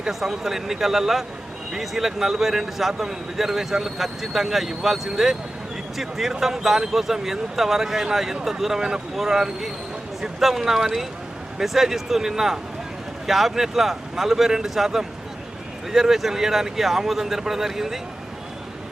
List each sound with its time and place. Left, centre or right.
0.1 s a man's voice: centre